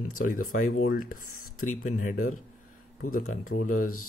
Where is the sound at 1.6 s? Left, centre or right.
Left.